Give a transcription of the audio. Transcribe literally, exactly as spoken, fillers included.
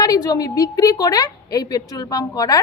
জমি বিক্রি করে এই পেট্রোল পাম্প করার।